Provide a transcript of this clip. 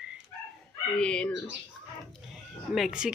ये मैक्सी।